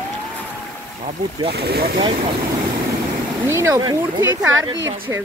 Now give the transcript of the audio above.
ბურთი ახლა რო არ დაიფარგლო. ნინო, ბურთით არ გირჩევ.